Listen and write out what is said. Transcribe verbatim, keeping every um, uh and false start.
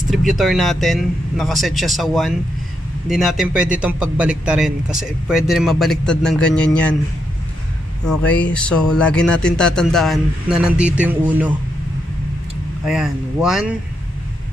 Distributor natin, nakaset siya sa one. Hindi natin pwede itong pagbaliktarin kasi pwede rin mabaliktad ng ganyan yan. Okay, so lagi natin tatandaan na nandito yung uno. Ayan, one.